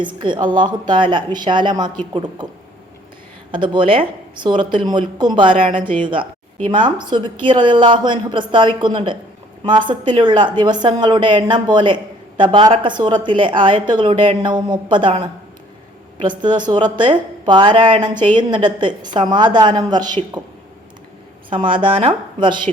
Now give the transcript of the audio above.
Risk അള്ളാഹു താല വിശാലമാക്കി കൊടുക്കും. അതുപോലെ സൂറത്തുൽ മുൽക്കും പാരായണം ചെയ്യുക. ഇമാം സുബ്കി റളിയല്ലാഹു അൻഹു പ്രസ്താവിക്കുന്നുണ്ട്, മാസത്തിലുള്ള ദിവസങ്ങളുടെ എണ്ണം പോലെ തബാറക സൂറത്തിലെ ആയത്തുകളുടെ എണ്ണവും 30 ആണ്. പ്രസ്തുത സൂറത്ത് പാരായണം ചെയ്യുന്നിടത്ത് സമാധാനം വർഷിക്കും, സമാധാനം വർഷിക്കും.